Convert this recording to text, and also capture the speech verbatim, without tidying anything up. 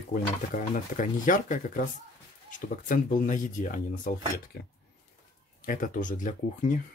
Прикольная такая, она такая не яркая, как раз, чтобы акцент был на еде, а не на салфетке. Это тоже для кухни.